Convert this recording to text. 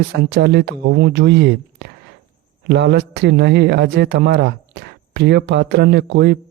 સંચાલિત હોવું જોઈએ, લાલચથી નહીં. આજે તમારા પ્રિય પાત્રને કોઈ